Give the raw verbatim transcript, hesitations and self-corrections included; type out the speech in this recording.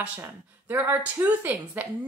There are two things that